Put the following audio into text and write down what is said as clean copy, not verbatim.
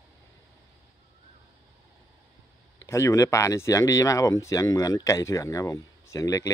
ถ้าอยู่ในป่านี่เสียงดีมากครับผมเสียงเหมือนไก่เถื่อนครับผมเสียงเล็กๆ